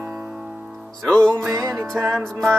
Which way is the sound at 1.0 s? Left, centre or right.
Centre.